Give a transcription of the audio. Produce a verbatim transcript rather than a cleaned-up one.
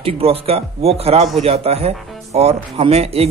Brush का वो खराब हो जाता है और हमें एक।